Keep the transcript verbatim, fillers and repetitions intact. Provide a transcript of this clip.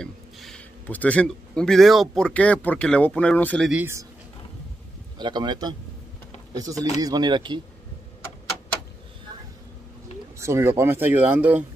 Pues estoy haciendo un video, ¿por qué? Porque le voy a poner unos L E Ds a la camioneta. Estos L E Ds van a ir aquí. So, mi papá me está ayudando.